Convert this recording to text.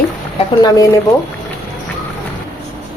এখন নামিয়ে নেব।